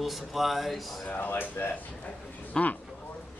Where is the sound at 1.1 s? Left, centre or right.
Left.